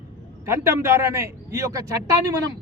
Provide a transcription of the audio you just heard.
కంఠం ద్వారానే ఈ యొక్క చట్టాన్ని మనం.